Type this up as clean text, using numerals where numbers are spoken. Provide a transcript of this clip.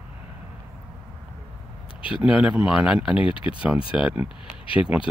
She's like, no, never mind. I know you have to get sunset, and Shake wants